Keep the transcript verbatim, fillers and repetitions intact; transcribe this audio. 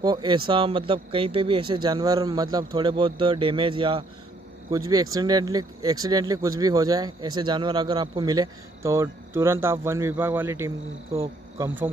को ऐसा मतलब कहीं पे भी ऐसे जानवर मतलब थोड़े बहुत डैमेज या कुछ भी एक्सीडेंटली एक्सीडेंटली कुछ भी हो जाए, ऐसे जानवर अगर आपको मिले तो तुरंत आप वन विभाग वाली टीम को कंफर्म।